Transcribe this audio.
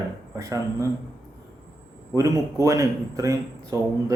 പക്ഷെ അന്ന് ഒരു മുക്കുവന് ഇത്രയും സൗന്ദര്യം.